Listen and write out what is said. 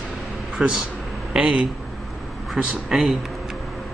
Press A. Press A.